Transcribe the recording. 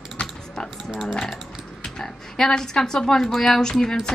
Spacja left. Ja naciskam co bądź, bo ja już nie wiem, co.